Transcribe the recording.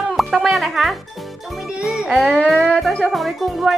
ต้องไม่อะไรคะ ต้องไม่ดื้อ เออต้องเชื่อฟังแม่กุ้งด้วย